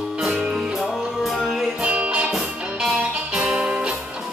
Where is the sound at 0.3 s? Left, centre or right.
Right.